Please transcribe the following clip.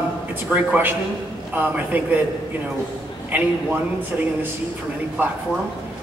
It's a great question. I think that, you know, anyone sitting in the seat from any platform